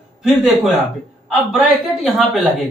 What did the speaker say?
फिर देखो यहाँ पे अब ब्रैकेट यहाँ पे लगेगा।